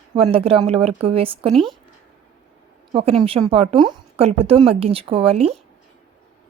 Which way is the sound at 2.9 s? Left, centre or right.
Right.